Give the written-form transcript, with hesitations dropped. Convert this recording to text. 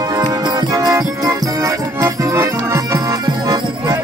(no speech)